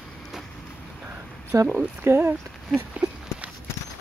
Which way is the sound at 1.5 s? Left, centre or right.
Right.